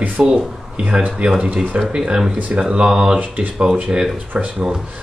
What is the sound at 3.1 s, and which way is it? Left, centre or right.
Speech, right.